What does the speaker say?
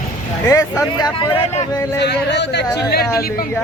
हे समजा परत. चिल्लर दिली पण.